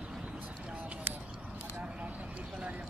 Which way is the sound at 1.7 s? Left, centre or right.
Right.